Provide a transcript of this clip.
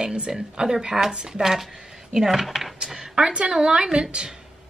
Things and other paths that, you know, aren't in alignment.